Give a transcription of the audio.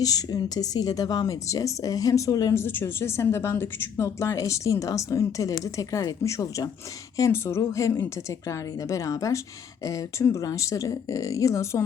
Ünitesiyle devam edeceğiz. Hem sorularımızı çözeceğiz hem de ben de küçük notlar eşliğinde aslında üniteleri de tekrar etmiş olacağım. Hem soru hem ünite tekrarıyla beraber tüm branşları yılın son